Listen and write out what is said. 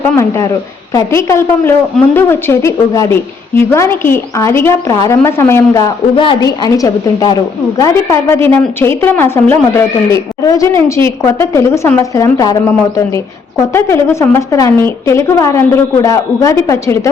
అంటారు. ప్రతి కల్పంలో ముందు వచ్చేది ఉగాది. యుగానికి ఆదిగా ప్రారంభ సమయంగా ఉగాది అని చెబుతుంటారు. ఉగాది పర్వదినం చైత్ర మాసంలో మొదలవుతుంది. ఆ రోజు నుంచి కొత్త తెలుగు సంవత్సరం ప్రారంభమవుతుంది. కొత్త తెలుగు సంవత్సరాన్ని తెలుగు వారందరూ కూడా ఉగాది పచ్చడితో.